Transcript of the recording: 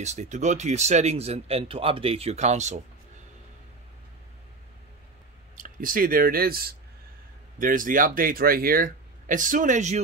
To go to your settings and to update your console. You see, there it is. There's the update right here. As soon as you